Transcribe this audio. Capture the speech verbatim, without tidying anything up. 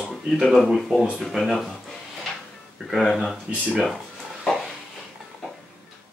И тогда будет полностью понятно, какая она из себя.